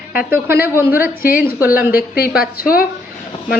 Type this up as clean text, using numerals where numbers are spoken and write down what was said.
এতক্ষণে বন্ধুরা চেঞ্জ করলাম, দেখতেই পাচ্ছ। মানে।